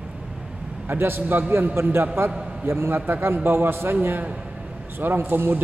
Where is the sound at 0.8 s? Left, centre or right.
Right.